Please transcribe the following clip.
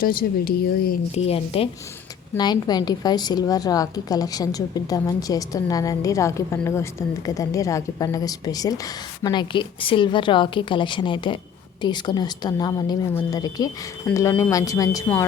ఈరోజు వీడియో ఏంటి అంటే 925 సిల్వర్ రాఖీ కలెక్షన్ చూపిద్దామని చేస్తున్నానండి. రాఖీ పండుగ వస్తుంది కదండి, రాఖీ పండుగ స్పెషల్ మనకి సిల్వర్ రాఖీ కలెక్షన్ అయితే తీసుకొని వస్తున్నామండి మేము ముందరికి. అందులోని మంచి మంచి మోడల్.